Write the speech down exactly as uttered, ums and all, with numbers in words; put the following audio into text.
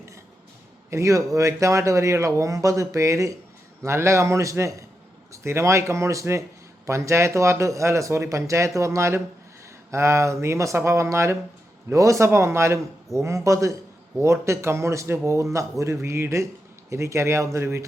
എനിക്ക് വ്യക്തമായിട്ട് പരിചയമുള്ള ഒമ്പത് പേര് നല്ല കമ്മ്യൂണിസ്റ്റിന്, സ്ഥിരമായി കമ്മ്യൂണിസ്റ്റിന് പഞ്ചായത്ത് വാർഡ് അല്ല സോറി പഞ്ചായത്ത് വന്നാലും നിയമസഭ വന്നാലും ലോകസഭ വന്നാലും ഒമ്പത് വോട്ട് കമ്മ്യൂണിസ്റ്റിന് പോകുന്ന ഒരു വീട് എനിക്കറിയാവുന്നൊരു വീട്ടിൽ.